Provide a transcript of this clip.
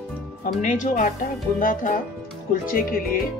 हमने जो आटा गूंदा था कुलचे के लिए,